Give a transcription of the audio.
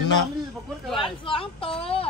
เนาะ สองโต